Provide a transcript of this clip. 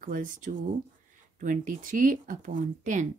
Equals to 23 upon 10.